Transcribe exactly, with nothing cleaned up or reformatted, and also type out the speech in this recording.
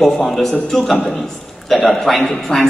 Co-founders of two companies that are trying to transform.